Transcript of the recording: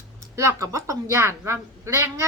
แล้วก็บ่ต้องย้านว่าแรงง